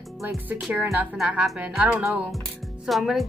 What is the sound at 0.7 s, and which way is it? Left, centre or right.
Speech, right.